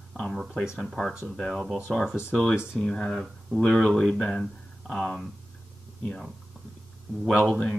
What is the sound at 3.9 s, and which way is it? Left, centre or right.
Speech, centre.